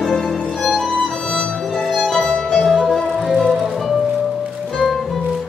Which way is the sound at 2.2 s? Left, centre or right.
Centre.